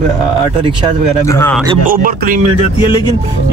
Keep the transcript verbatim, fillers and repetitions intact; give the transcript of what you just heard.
Auto rickshaw वगैरह भी। हाँ, ऊबर करीम मिल जाती है, लेकिन।